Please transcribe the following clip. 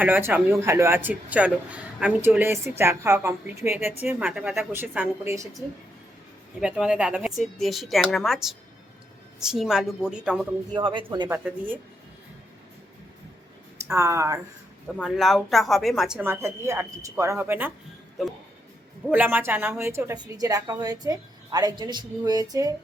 ভালো আছো, আমিও ভালো আছি। চলো আমি চলে এসেছি, চা খাওয়া কমপ্লিট হয়ে গেছে, মাথা ফাতা ঘষে স্নান করে এসেছি। এবার তোমাদের দাদা ভাই দেশি ট্যাংরা মাছ, ছিম আলু বড়ি টমেটো দিয়ে হবে, ধনে পাতা দিয়ে। আর তোমার লাউটা হবে মাছের মাথা দিয়ে, আর কিছু করা হবে না। তো ভোলা মাছ আনা হয়েছে, ওটা ফ্রিজে রাখা হয়েছে। আরেকজনের শুরু হয়েছে।